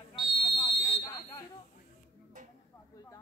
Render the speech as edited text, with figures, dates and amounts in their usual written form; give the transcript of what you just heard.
Dai, dai.